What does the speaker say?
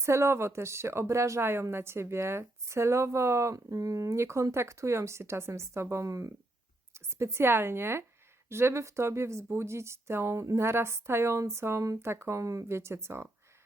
Celowo też się obrażają na ciebie, celowo nie kontaktują się czasem z tobą specjalnie, żeby w tobie wzbudzić tą narastającą taką, wiecie co,